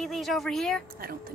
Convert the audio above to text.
These over here? I don't think.